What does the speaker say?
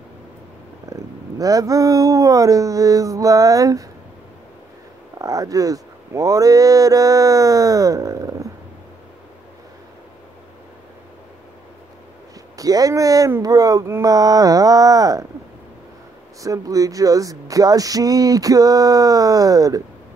I never wanted this life. I just wanted her. Came and broke my heart, simply just 'cause she could.